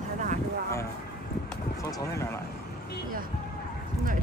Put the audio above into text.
太大是吧？嗯，从那边来。哎呀，从哪？